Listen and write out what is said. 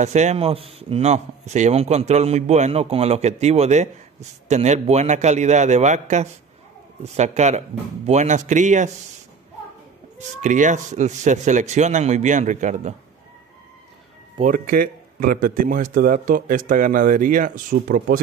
Hacemos, no, se lleva un control muy bueno con el objetivo de tener buena calidad de vacas, sacar buenas crías. Crías se seleccionan muy bien, Ricardo. Porque, repetimos este dato, esta ganadería, su propósito